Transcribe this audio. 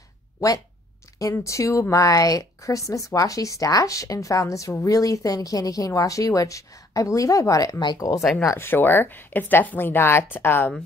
Went into my Christmas washi stash and found this really thin candy cane washi, which I believe I bought at Michael's. I'm not sure. It's definitely not